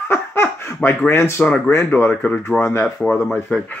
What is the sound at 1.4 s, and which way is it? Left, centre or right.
Speech, centre.